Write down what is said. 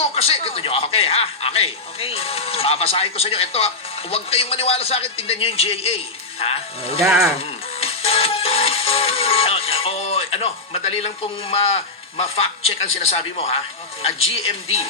Kasi, ito nyo, okay ha? Okay. Okay. Babasahin ko sa inyo. Ito, ah, huwag kayong maniwala sa akin. Tingnan nyo yung GAA. Ha? GAA. O, ano, madali lang pong ma-fact check ang sinasabi mo, ha? A GMD.